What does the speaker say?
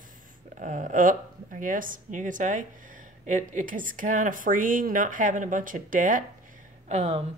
up, I guess you could say. It's kind of freeing not having a bunch of debt.